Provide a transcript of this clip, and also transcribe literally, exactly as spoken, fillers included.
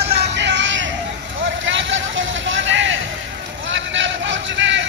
आगे आए और क़यादत को संभाले, बाद में पहुंचने।